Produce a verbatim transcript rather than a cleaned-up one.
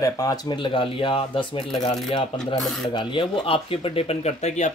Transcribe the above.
पाँच मिनट लगा लिया, दस मिनट लगा लिया, पंद्रह मिनट लगा लिया, वो आपके ऊपर डिपेंड करता है कि आप।